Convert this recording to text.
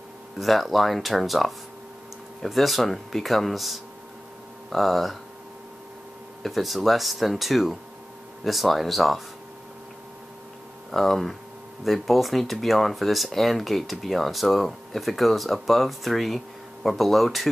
That line turns off. If this one becomes, if it's less than 2, this line is off. They both need to be on for this AND gate to be on. So if it goes above 3 or below 2,